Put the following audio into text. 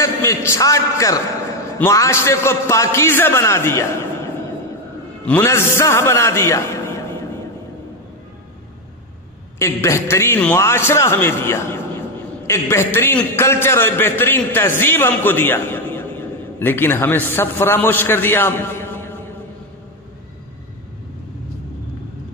में छाट कर मुआशरे को पाकीज़ा बना दिया, मुनज़्ज़ह बना दिया, एक बेहतरीन मुआशरा हमें दिया, एक बेहतरीन कल्चर और बेहतरीन तहजीब हमको दिया, लेकिन हमें सब फरामोश कर दिया।